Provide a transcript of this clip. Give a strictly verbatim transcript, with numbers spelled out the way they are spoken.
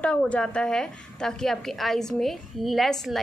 हो जाता है ताकि आपके आईज़ में लेस लाइट।